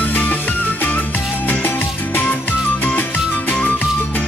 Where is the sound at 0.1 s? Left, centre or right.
Left.